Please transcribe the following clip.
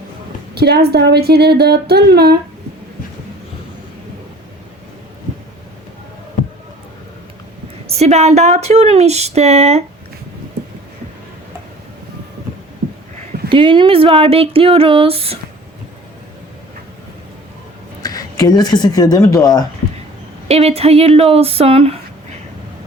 Kiraz, davetiyeleri dağıttın mı? Sibel, dağıtıyorum işte. Düğünümüz var, bekliyoruz. Geliriz kesinlikle, değil mi Doğa? Evet, hayırlı olsun.